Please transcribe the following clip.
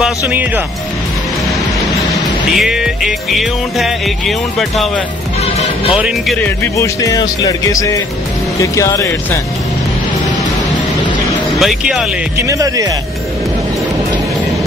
बात सुनिएगा, ये एक ये ऊँट है, एक ये ऊँट बैठा हुआ है और इनके रेट भी पूछते हैं उस लड़के से कि क्या रेट्स हैं। भाई, क्या हाल है? किन्ने का जे है?